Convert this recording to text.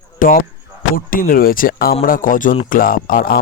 Top 14-এ রয়েছে আমরা কজন ক্লাব। আর।